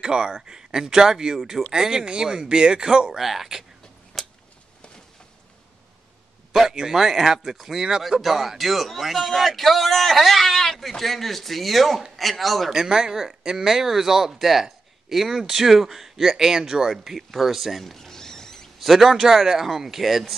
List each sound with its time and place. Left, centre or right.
0.0 s speech: right
4.1 s a sound: centre
6.7 s a man's voice: centre
12.7 s speech: centre
17.3 s a sound: centre
18.8 s a man's voice: centre